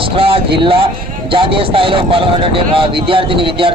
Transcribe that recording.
రాష్ట్ర, జిల్లా, జాతీయ స్థాయిలో పాల్గొన్నటువంటి విద్యార్థిని.